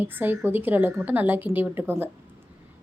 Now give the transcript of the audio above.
Mix ஆகி கொதிக்கிற அளவுக்கு மட்டும் நல்லா கிண்டி விட்டுக்கோங்க.